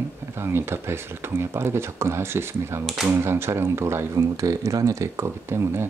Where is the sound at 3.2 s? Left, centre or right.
Right.